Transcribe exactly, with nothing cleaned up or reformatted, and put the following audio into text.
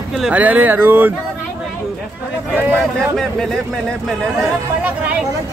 अरे अरे अरुण। लेफ्ट में लेफ्ट में लेफ्ट में लेफ्ट में।